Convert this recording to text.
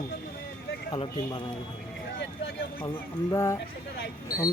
ভালো টিম বানানো। কারণ আমরা।